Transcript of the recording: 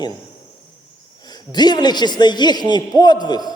Дивлячись на їхній подвиг,